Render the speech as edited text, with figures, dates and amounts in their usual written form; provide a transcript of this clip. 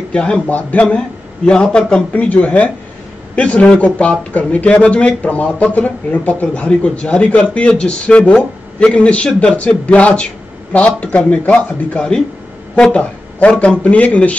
क्या है, माध्यम है। यहाँ पर कंपनी जो है इस ऋण को प्राप्त करने के एवज में एक प्रमाण पत्र ऋण पत्रधारी को जारी करती है, जिससे वो एक निश्चित दर से ब्याज प्राप्त करने का अधिकारी होता है और कंपनी एक निश्चित।